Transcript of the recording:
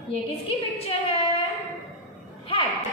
ये किसकी पिक्चर है? हैट।